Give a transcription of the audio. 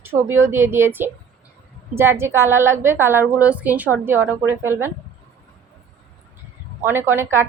ছবিও দিয়ে দিয়েছি। যার যে কালার লাগবে কালারগুলো স্ক্রিনশট দিয়ে অর্ডার করে ফেলবেন। অনেক অনেক।